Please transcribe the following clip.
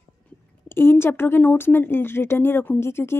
इन चैप्टरों के नोट्स मैं रिटर्न ही रखूँगी क्योंकि।